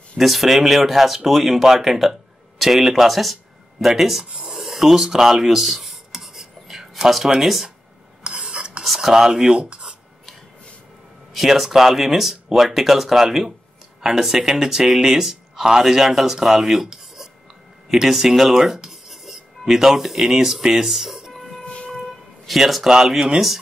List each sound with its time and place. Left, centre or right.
0.2 s speech: centre
4.2 s speech: right
4.6 s rub: centre
7.3 s speech: centre
8.2 s a sound: right
8.8 s speech: centre
9.7 s a sound: right
11.3 s speech: centre
17.8 s writing: centre
19.6 s speech: centre
21.5 s wind instrument: left
22.5 s speech: centre